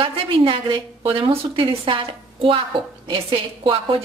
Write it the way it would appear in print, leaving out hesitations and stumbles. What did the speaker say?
En lugar de vinagre podemos utilizar cuajo. Ese cuajo.